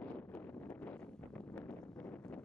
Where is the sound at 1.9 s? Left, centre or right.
Left.